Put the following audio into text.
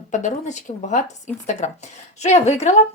Подаруночків багато з Інстаграм. Що я виграла?